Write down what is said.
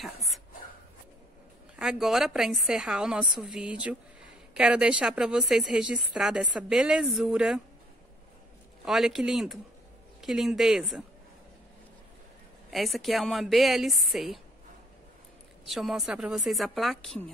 Casa. Agora, para encerrar o nosso vídeo, quero deixar para vocês registrada essa belezura. Olha que lindo, que lindeza. Essa aqui é uma BLC. Deixa eu mostrar para vocês a plaquinha.